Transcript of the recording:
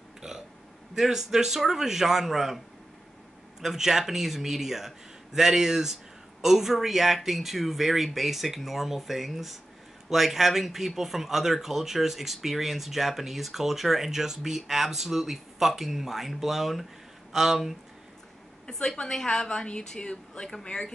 There's sort of a genre of Japanese media that is overreacting to very basic normal things. Like having people from other cultures experience Japanese culture and just be absolutely fucking mind blown. It's like when they have on YouTube, like, American